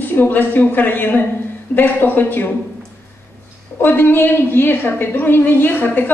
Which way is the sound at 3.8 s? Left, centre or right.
Left.